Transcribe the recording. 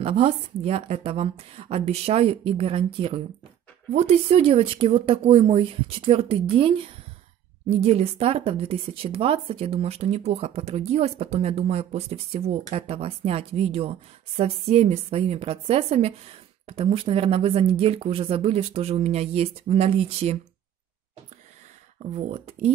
На вас, я это вам обещаю и гарантирую. Вот и все, девочки, вот такой мой четвертый день недели стартов 2020. Я думаю, что неплохо потрудилась. Потом, я думаю, после всего этого снять видео со всеми своими процессами, потому что, наверное, вы за недельку уже забыли, что же у меня есть в наличии. Вот. И